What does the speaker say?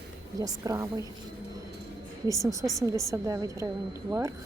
Яскравий. 879 гривень верх.